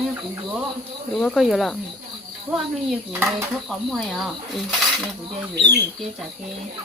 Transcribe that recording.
Lub koj yuav los?